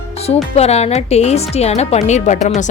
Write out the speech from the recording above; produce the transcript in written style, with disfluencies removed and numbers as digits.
சூப்பரான டேஸ்டியான பன்னீர் பட்டர் மசாலா.